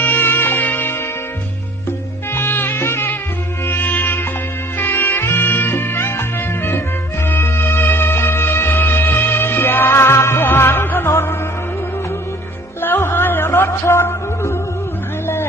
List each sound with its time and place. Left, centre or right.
0.0 s music: left
2.3 s music: left
7.3 s music: left
12.8 s music: left